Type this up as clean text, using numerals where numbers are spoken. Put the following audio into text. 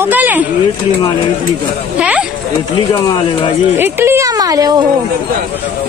Local है? Italy माल है, Italy का। है? इटली का माल है भाई। इटली का माल है, ओहो।